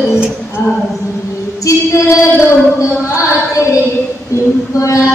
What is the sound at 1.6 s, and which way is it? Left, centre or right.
Music, left.